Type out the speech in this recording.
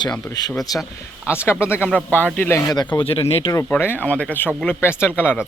আন্তরিক শুভেচ্ছা। আজকে আপনাদেরকে আমরা পার্টি লেহেঙ্গা দেখাবো, যেটা নেটের উপরে। আমাদের কাছে সবগুলো প্যাস্টেল কালার আছে।